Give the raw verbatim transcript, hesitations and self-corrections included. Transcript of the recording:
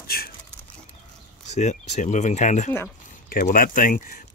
See it? See it moving, kinda? No. Okay, well that thing